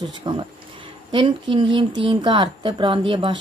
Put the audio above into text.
வச்சுக்கோங்க. தென் கின்ஹீம் தீன் கா அர்த்த பிராந்திய.